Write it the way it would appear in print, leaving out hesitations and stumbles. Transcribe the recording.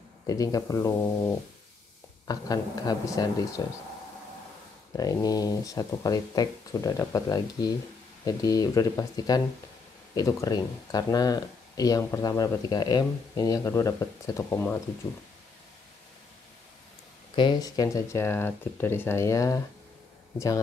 Jadi nggak perlu akan kehabisan resource. Nah, ini satu kali tag sudah dapat lagi. Jadi udah dipastikan itu kering, karena yang pertama dapat 3M, ini yang kedua dapat 1,7. Oke, sekian saja tip dari saya. Jangan